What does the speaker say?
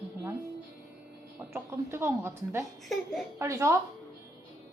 잠시만. 조금 뜨거운 것 같은데? 빨리 줘.